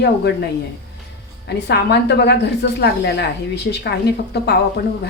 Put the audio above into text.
अवघड नाही आहे. आणि सामान तर बघा घरचंच लागलेलं आहे, विशेष काही नाही, फक्त पाव आपण.